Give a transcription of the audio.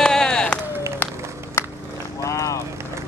Wow.